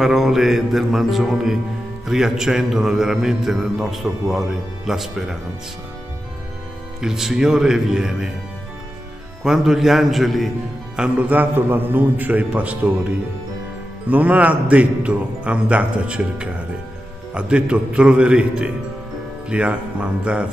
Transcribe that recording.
Parole del Manzoni riaccendono veramente nel nostro cuore la speranza. Il Signore viene. Quando gli angeli hanno dato l'annuncio ai pastori, non ha detto andate a cercare, ha detto troverete, li ha mandati.